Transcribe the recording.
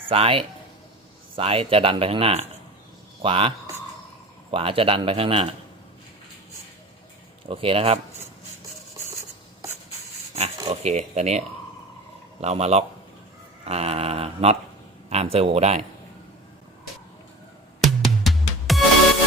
ซ้าย ซ้ายจะดันไปข้างหน้า ขวา ขวาจะดันไปข้างหน้า โอเคนะครับ อ่ะ โอเค ตอนนี้เรามาล็อกน็อต arm servo ได้